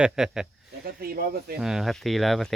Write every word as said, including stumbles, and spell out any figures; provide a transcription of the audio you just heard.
แต่ก็ตีร้อยเปอร์เซ็นต์ เออคัสซีร้อยเปอร์เซ็นต์